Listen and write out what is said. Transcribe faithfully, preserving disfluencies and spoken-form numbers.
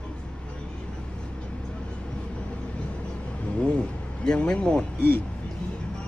โอ้ยังไม่หมดอีก